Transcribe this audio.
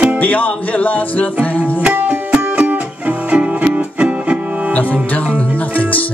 Beyond here lies nothing, nothing done and nothing said.